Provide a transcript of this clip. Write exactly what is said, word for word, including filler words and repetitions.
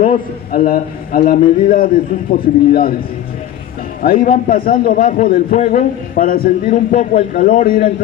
A la, a la medida de sus posibilidades. Ahí van pasando abajo del fuego para sentir un poco el calor, ir entrando.